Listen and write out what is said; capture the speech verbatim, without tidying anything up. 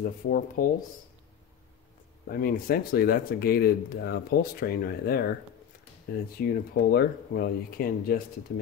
A four pulse. I mean, essentially that's a gated uh, pulse train right there, and it's unipolar. Well, you can adjust it to make